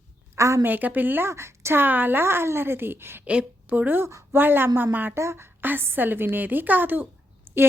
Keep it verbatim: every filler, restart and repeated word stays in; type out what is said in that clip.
ఆ మేకపిల్ల చాలా అల్లరిది. ఎప్పుడూ వాళ్ళ అమ్మ మాట అస్సలు వినేది కాదు.